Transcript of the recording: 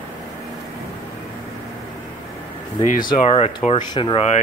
These are a Torsion Ride